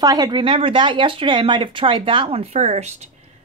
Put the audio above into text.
If I had remembered that yesterday, I might have tried that one first.